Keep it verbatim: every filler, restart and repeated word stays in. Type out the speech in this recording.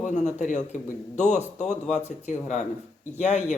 Повинно на тарілці бути до ста двадцяти грамів. Я їм.